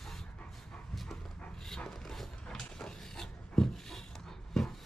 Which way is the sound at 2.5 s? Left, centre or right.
Centre.